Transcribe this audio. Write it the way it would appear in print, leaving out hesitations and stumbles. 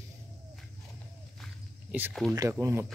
ସ୍କୁଲଟାକୁ।